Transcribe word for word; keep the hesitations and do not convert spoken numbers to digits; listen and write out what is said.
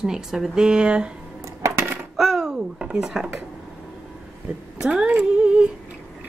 Next over there. Oh, here's Huck. The Dunny.